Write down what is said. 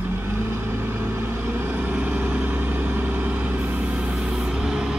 (no speech)